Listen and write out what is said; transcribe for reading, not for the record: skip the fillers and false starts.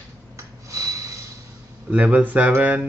Level 7.